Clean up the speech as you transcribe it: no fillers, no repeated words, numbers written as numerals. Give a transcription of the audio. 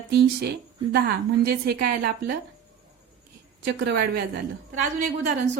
310. म्हणजेच हे काय आलं आपलं? चक्रवाढ व्याज आलं. तर अजून एक उदाहरण.